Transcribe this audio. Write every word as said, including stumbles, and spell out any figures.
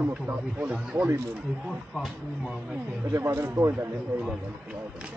Mutta oli, oli mun. Ei koskaan kuumaan veteen. Ja se vaan tänne toin tänne eilen tänne.